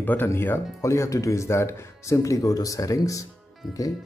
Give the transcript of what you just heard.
Button here. All you have to do is that simply go to settings, okay.